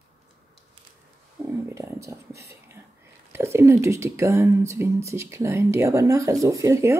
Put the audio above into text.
Und wieder eins auf dem Finger. Das sind natürlich die ganz winzig kleinen, die aber nachher so viel her.